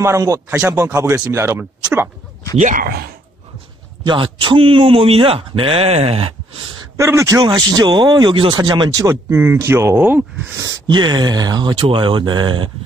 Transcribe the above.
많은 곳 다시 한번 가보겠습니다. 여러분 출발. 야, 청무몸이냐? 네. 여러분들 기억하시죠? 여기서 사진 한번 찍어, 기억. 예, 좋아요. 네.